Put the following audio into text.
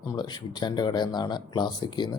നമ്മൾ ഷിബിച്ചാന്റെ കടയിൽ നിന്നാണ്, ക്ലാസിക്കിൽ നിന്ന്.